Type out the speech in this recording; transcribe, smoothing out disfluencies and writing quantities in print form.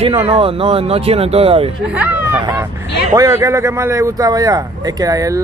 Chino no chino entonces, David. Oye, ¿qué es lo que más le gustaba allá? Es que a él.